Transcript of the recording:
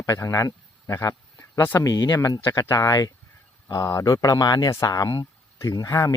ไปทางนั้นนะครับ รัศมีเนี่ยมันจะกระจาย โดยประมาณเนี่ย3 ถึง 5 เม